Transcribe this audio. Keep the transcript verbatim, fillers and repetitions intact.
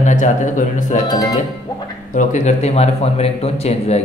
करना चाहते हैं तो कोई रिंगटोन सेलेक्ट कर लेंगे और ओके करते ही हमारे फ़ोन में रिंगटोन चेंज हो जाएगी।